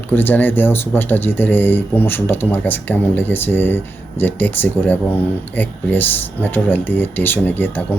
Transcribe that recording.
করে জানিয়ে দেও সুপারস্টার জিতের এই প্রমোশনটা তোমার কাছে কেমন লেগেছে, যে ট্যাক্সি করে এবং express metro rail দিয়ে স্টেশনে গিয়ে তা।